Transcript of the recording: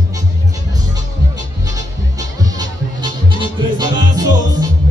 Tres balazos.